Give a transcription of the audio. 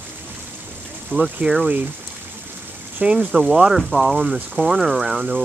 Look here, we changed the waterfall in this corner around a